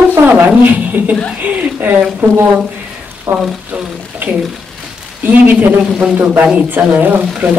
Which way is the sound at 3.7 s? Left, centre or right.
Right.